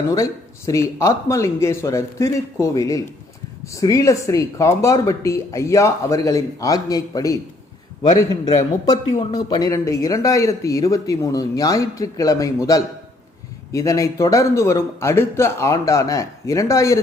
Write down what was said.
நுரை ஸ்ரீ ஆத்மலிங்கேஸ்வரர் திருக்கோவிலில் ஸ்ரீலஸ்ரீ காம்பார்பட்டி ஐயா அவர்களின் ஆக்ஞைப்படி வருகின்ற 31/12/2023 ஞாயிற்றுக்கிழமை முதல் இதனைத் தொடர்ந்து வரும் அடுத்த ஆண்டான 2024